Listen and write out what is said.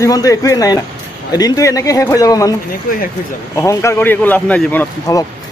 জীৱনটো একোৱে নাই না, এদিনটো এনেকৈ শেষ হৈ যাব মানুহ। এনেকৈ শেষ হৈ যাব। অহংকাৰ কৰি একো লাভ নাই জীৱনত, ভাবক।